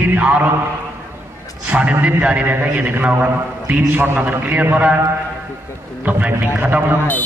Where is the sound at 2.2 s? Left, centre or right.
Centre.